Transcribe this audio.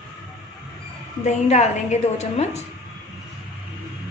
दही डाल देंगे 2 चम्मच।